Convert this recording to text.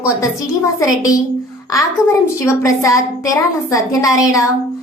కొత్త శ్రీనివాసరెడ్డి, ఆకవరం శివప్రసాద్, తెరాల సత్యనారాయణ,